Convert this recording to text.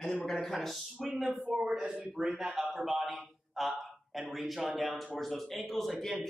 And then we're going to kind of swing them forward as we bring that upper body up and reach on down towards those ankles. Again,